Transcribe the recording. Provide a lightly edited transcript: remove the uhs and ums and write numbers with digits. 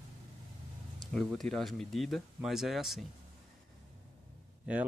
Eu vou tirar as medidas, mas é assim. Ela